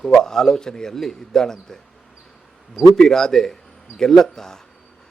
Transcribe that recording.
ಆಲೋಚನೆಯಲ್ಲಿ ಇದ್ದಾಳಂತೆ. ಭೂಪಿ ರಾಧೆ ಗೆಲ್ಲತ್ತಾ?